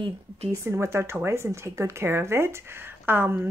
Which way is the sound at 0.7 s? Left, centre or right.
Right.